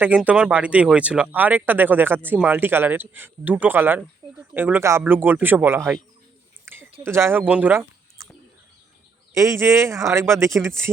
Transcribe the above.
কিন্তু আমার বাড়িতেই হয়েছিল। আর একটা দেখো দেখাচ্ছি মাল্টি কালারের, দুটো কালার, এগুলোকে আবলুক গোল্ডফিশও বলা হয়। তো যাই হোক বন্ধুরা, এই যে আরেকবার দেখিয়ে দিচ্ছি।